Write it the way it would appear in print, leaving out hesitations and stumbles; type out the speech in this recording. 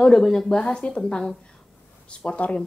Udah banyak bahas nih tentang Sportorium.